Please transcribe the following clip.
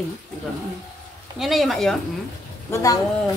Ngene ya, Mak ya. Heeh. Tentang.